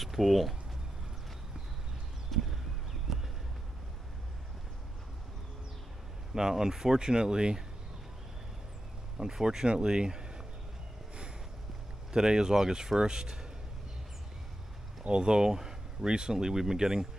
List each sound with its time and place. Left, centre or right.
0.0 s speech: centre
2.5 s a sound: centre
6.3 s speech: centre
9.4 s speech: right
12.1 s speech: right
15.0 s speech: right